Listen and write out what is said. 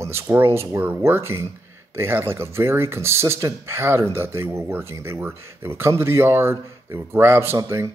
When the squirrels were working, they had like a very consistent pattern that they were working. They would come to the yard, they would grab something.